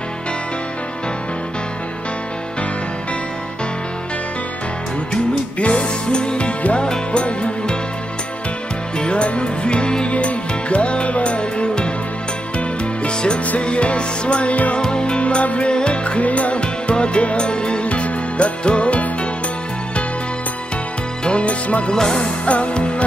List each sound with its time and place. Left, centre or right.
5.6 s music: left
8.9 s music: left
14.8 s music: left
21.2 s music: left
21.9 s music: centre
22.4 s music: left